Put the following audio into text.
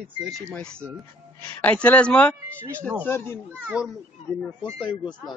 Țări și mai sunt. Ai înțeles, mă? Și niște țări din fosta Iugoslavie.